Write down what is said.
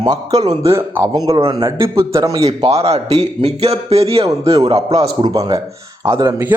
மக்கள் வந்து அவங்களோட நடிப்பு திறமையை பாராட்டி மிகப்பெரிய வந்து ஒரு அப்ளாஸ் கொடுப்பாங்க. அதில் மிக